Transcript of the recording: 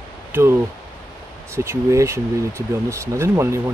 dull situation really, to be honest, and I didn't want anyone